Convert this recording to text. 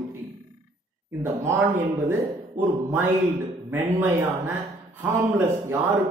இந்த மான் என்பது ஒரு மைல்டு, மென்மையான, ஹார்ம்லெஸ், யாருக்கும்.